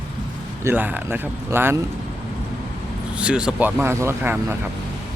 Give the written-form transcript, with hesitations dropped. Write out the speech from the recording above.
อีหลานะครับ ร้าน สื่อสปอร์ตมหาสารคามนะครับ